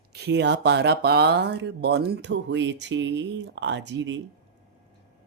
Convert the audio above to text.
খেয়া পারাপার বন্ধ হয়েছে আজিরে।